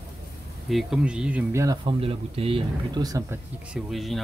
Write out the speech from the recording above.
Et comme je dis, j'aime bien la forme de la bouteille, elle est plutôt sympathique, c'est original.